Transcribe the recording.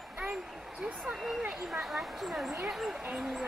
And just something that you might like to know, we don't live anywhere.